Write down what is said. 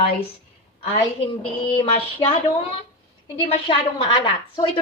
Guys, ay hindi masyadong maalat. So ito